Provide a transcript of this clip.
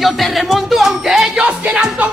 Yo te remonto aunque ellos quieran.